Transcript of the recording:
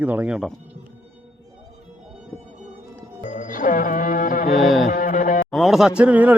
തുടങ്ങി കേട്ടോ. ഓക്കെ, നമ്മുടെ സച്ചിന് മീൻ.